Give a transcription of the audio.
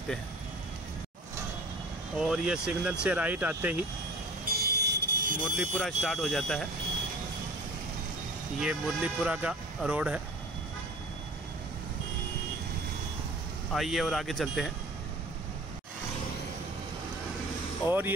हैं। और ये सिग्नल से राइट आते ही मुरलीपुरा स्टार्ट हो जाता है। ये मुरलीपुरा का रोड है। आइए और आगे चलते हैं। और ये।